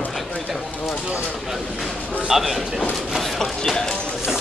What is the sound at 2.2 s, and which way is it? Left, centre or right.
Speech, centre.